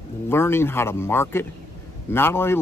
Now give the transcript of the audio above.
Learning how to market, not only